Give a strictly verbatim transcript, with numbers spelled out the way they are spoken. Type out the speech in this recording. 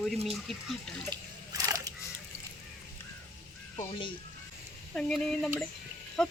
ഒരു മീൻ കിട്ടിയിട്ടുണ്ട്. പൊളി. അങ്ങനെ നമ്മുടെ.